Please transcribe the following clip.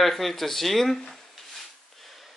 Niet te zien.